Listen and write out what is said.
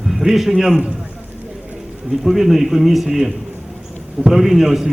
Рішенням відповідної комісії управління освіти.